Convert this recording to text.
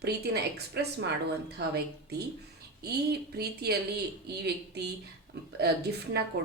ಪ್ರೀತಿನ ಎಕ್ಸ್ಪ್ರೆಸ್ ಮಾಡುವಂಥ ವ್ಯಕ್ತಿ. ಈ ಪ್ರೀತಿಯಲ್ಲಿ ಈ ವ್ಯಕ್ತಿ ಗಿಫ್ಟ್ನ.